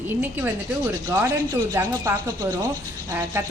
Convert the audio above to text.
இன்றைக்கி வந்துட்டு ஒரு கார்டன் டூர் தாங்க பார்க்க போகிறோம்.